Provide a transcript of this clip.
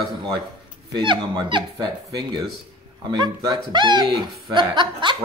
Doesn't like feeding on my big fat fingers. I mean, that's a big fat.